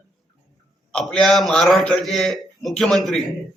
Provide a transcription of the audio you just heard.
आपल्या महाराष्ट्राचे मुख्यमंत्री.